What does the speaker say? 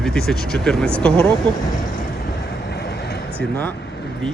2014 року. Ціна.